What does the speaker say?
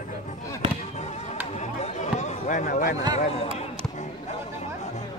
Buena, buena, buena.